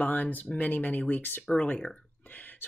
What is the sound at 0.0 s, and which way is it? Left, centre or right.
Speech, left.